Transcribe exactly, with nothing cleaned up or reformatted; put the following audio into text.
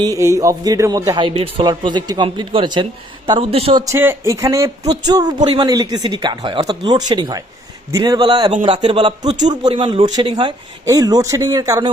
এই অফ গ্রিডের মধ্যে hybrid solar প্রজেক্টটি complete করেছেন, তার উদ্দেশ্য হচ্ছে এখানে প্রচুর পরিমাণ ইলেকট্রিসিটি কাট হয়, অর্থাৎ লোডশেডিং হয়। দিনের বেলা এবং রাতের বেলা প্রচুর পরিমাণ লোডশেডিং হয়। এই লোডশেডিংয়ের কারণে।